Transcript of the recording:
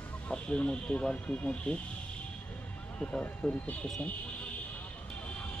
পাত্রের মধ্যে, বালতির মধ্যে সেটা তৈরি করতেছেন।